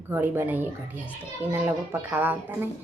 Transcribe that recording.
કઢી બનાવીએ કઢી. આજ તો પિનલના પપ્પા ખાવા આવતા નહીં.